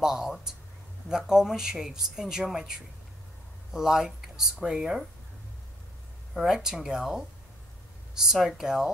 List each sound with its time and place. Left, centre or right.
0.0 s speech: centre
3.7 s speech: centre
6.3 s speech: centre